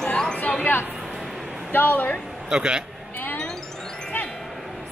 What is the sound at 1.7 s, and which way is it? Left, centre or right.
Speech, left.